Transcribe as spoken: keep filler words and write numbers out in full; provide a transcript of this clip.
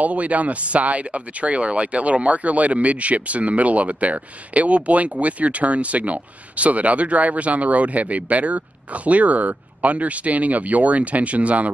All the way down the side of the trailer, like that little marker light amidships in the middle of it there. It will blink with your turn signal so that other drivers on the road have a better, clearer understanding of your intentions on the